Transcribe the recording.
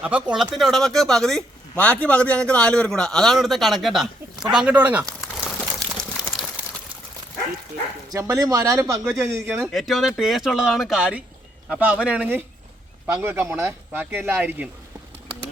അപ്പൊ കുളത്തിന്റെ ഉടമക്ക് പകുതി, ബാക്കി പകുതി ഞങ്ങൾക്ക് 4 പേർക്കും കൂടെ. അതാണ് ഇവിടുത്തെ കണക്കേട്ടാ. അപ്പൊ പങ്കിട്ട് തുടങ്ങാം. ചെമ്പലിയും വരാലും പങ്കുവെച്ച് കഴിഞ്ഞിരിക്കുകയാണ്. ഏറ്റവും നല്ല ടേസ്റ്റ് ഉള്ളതാണ് കാരി. അപ്പൊ അവനാണെങ്കിൽ പങ്കുവെക്കാൻ പോണേ, ബാക്കിയെല്ലാം ആയിരിക്കും.